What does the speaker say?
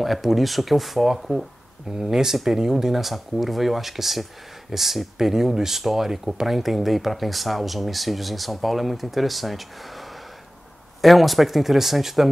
É por isso que eu foco nesse período e nessa curva, e eu acho que esse período histórico para entender e para pensar os homicídios em São Paulo é muito interessante. É um aspecto interessante também.